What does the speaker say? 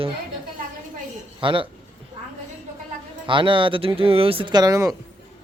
हा ना, हा ना, आता तुम्ही तुम्ही व्यवस्थित करा ना मग.